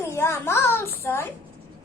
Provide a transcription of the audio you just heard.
Ama olsun.